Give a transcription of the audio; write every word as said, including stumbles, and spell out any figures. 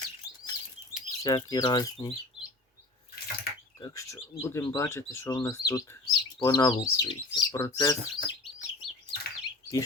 Всякі разні. Так що будемо бачити, що в нас тут поналуплюється. Процес.